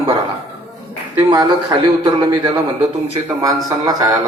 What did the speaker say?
Number आला. ते मालक खाली उतरलं. मी त्याला म्हणलं, तुमच्या इथं माणसांना खायला.